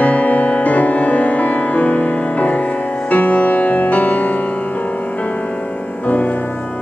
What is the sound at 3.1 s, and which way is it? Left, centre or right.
Music, left.